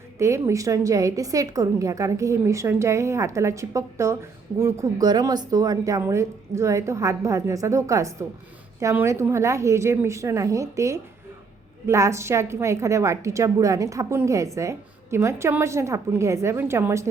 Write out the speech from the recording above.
ते मिश्रण जे आहे ते सेट करून घ्या, कारण की हे मिश्रण जे आहे हे हाताला चिपकतं, गूळ खूप गरम असतो आणि त्यामुळे जो आहे तो हात भाजण्याचा धोका असतो. त्यामुळे तुम्हाला हे जे मिश्रण आहे ते ग्लासच्या किंवा एखाद्या वाटीच्या बुडाने थापून घ्यायचं आहे किंवा चम्मचने थापून घ्यायचं आहे, पण चम्मचने.